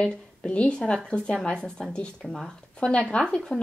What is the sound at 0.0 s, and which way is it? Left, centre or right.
A woman's voice, centre.